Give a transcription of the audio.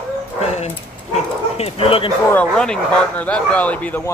If you're looking for a running partner, that'd probably be the one.